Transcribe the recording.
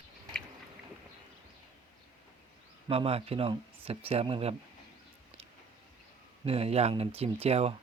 มามาพี่น้องแซ่บๆกันครับ เนื้อย่างน้ำจิ้มแจ่ว